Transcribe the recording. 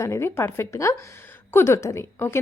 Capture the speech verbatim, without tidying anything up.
అనేది పర్ఫెక్ట్గా కుదురుతుంది. ఓకే.